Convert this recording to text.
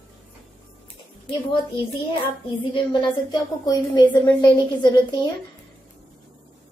ये बहुत इजी है, आप इजी वे में बना सकते हो, आपको कोई भी मेजरमेंट लेने की जरूरत नहीं है।